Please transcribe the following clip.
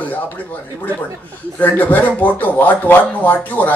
அப்படி பண்ணு, இப்படி பண்ணு, ரெண்டு பேரும் போட்டு வாட்டு வாட்டுன்னு வாட்டி ஒரு.